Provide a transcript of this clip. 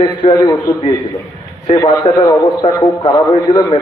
Expiry ওষুধ দিয়েছিল। সেই বাচ্চাটার অবস্থা খুব খারাপ হয়েছিল।